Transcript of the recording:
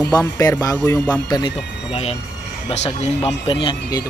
Yung bumper, bago yung bumper nito, kabayan. Basag din yung bumper niyan. Dito.